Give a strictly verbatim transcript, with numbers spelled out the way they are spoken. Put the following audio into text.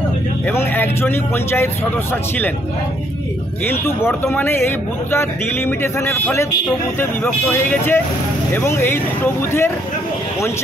এবং একজনই পঞ্চায়েত সদস্য ছিলেন। কিন্তু বর্তমানে এই বুথটা ডিলিমিটেশনের ফলে দুটো বুথে বিভক্ত হয়ে গেছে এবং এই দুটো বুথের পঞ্চায়েত।